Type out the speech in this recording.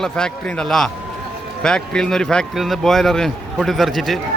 Factory ഉണ്ടല്ലോ, ഫാക്ടറിയിൽ നിന്ന് ബോയിലർ പൊട്ടിത്തെറിച്ചിട്ട്.